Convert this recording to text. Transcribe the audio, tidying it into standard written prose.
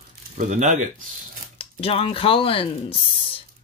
For the Nuggets. John Collins.